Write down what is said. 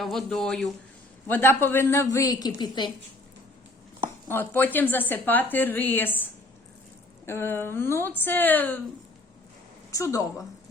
Водою. Вода повинна википіти. От, потім засипати рис. Ну, це чудово.